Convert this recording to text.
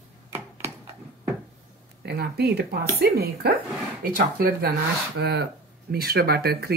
දැන් අපි ඊට පස්සේ මේක ඒ චොක්ලට් ගනාෂ් මිශ්‍ර බටර්.